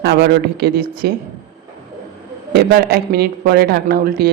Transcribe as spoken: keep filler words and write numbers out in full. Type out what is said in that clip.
আবারও ঢেকে দিচ্ছি। এবার এক মিনিট পরে ঢাকনা উল্টিয়ে।